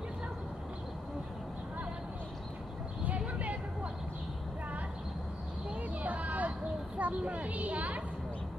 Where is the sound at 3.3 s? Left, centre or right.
Right.